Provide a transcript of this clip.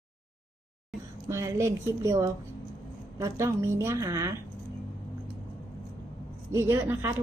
มาเล่นคลิปเร็ว เราต้องมีเนื้อหา เยอะๆนะคะ